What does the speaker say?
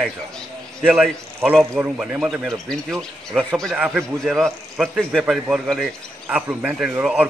छ, त्यसलाई फलोअप गरौँ भन्ने मात्रै मेरो बिन्ती हो। र सबैले आफै बुझेर प्रत्येक व्यापारी वर्गले आफ्नो मेन्टेन गरेर।